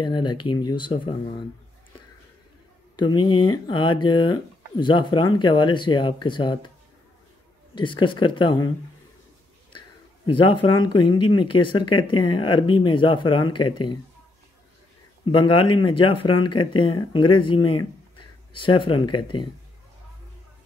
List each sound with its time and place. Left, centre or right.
0.0 s speech: centre
3.0 s speech: centre
7.7 s speech: centre
10.2 s speech: left
15.2 s speech: left